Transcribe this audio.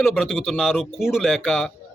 బ్రతుకుతున్నారు, కూడు లేక.